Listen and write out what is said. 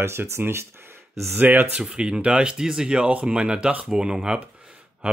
Ich jetzt nicht sehr zufrieden. Da ich diese hier auch in meiner Dachwohnung habe, habe